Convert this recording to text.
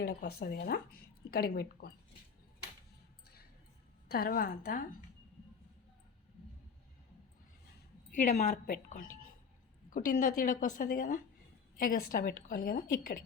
ఇక్కడికి వస్తుంది కదా, ఇక్కడికి పెట్టుకోండి. తర్వాత ఈడ మార్క్ పెట్టుకోండి. కుట్టిన తర్వాత ఈడకి వస్తుంది కదా, ఎగస్ట్రా పెట్టుకోవాలి కదా ఇక్కడికి.